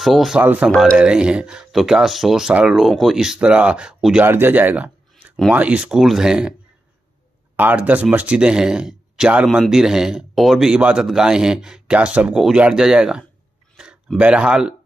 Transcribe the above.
100 साल से वहाँ रह रहे हैं, तो क्या 100 साल लोगों को इस तरह उजाड़ दिया जाएगा? वहाँ स्कूल हैं, 8-10 मस्जिदें हैं, 4 मंदिर हैं और भी इबादत गाहें हैं, क्या सबको उजाड़ दिया जाएगा? बहरहाल।